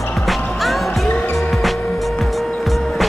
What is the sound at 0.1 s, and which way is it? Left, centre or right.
Music, centre.